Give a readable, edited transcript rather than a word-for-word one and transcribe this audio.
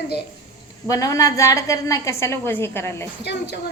बनव ना, जाड कर ना, कशाला उगाच हे करायला. चमचा.